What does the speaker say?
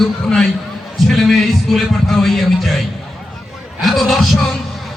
দুঃখ নাই, ছেলে মেয়ে স্কুলে পাঠাও, এই আমি চাই। এত দর্শন।